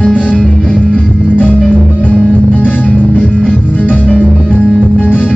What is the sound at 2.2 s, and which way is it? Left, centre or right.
Music, left.